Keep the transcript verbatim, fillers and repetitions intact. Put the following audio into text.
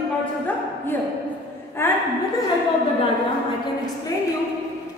Parts of the ear. And with the help of the diagram, I can explain you.